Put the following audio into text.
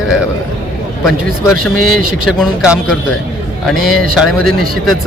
25 वर्ष मी शिक्षक म्हणून काम करतो आहे आणि शाळेमध्ये निश्चितच.